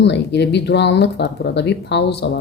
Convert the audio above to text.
İlgili bir durağanlık var burada, bir pauza var.